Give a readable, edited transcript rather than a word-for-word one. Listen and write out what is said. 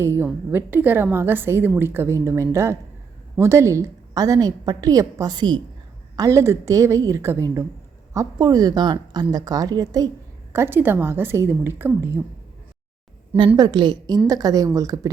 வெற்றிகரமாக செய்து முடிக்க வேண்டுமென்றால் முதலில் அதனை பற்றிய பசி அல்லது தேவை இருக்க வேண்டும். அப்பொழுதுதான் அந்த காரியத்தை கச்சிதமாக செய்து முடிக்க முடியும். நண்பர்களே, இந்த கதை உங்களுக்கு